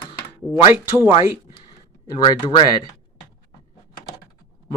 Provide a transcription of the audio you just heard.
White to white and red to red.